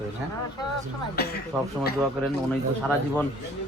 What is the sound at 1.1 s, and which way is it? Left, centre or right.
Speech, left.